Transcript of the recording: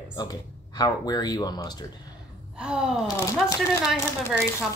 Okay. Where are you on Mustard? Oh, Mustard and I have a very